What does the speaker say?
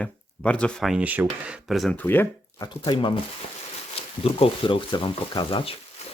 Bardzo fajnie się prezentuje. A tutaj mam drugą, którą chcę Wam pokazać.